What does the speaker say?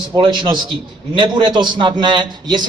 Společnosti. Nebude to snadné, jestli